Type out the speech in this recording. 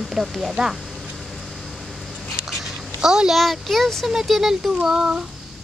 Propiedad. Hola, ¿quién se metió en el tubo?